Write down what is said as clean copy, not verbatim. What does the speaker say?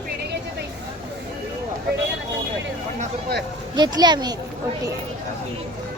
घेतली आम्ही ओटी.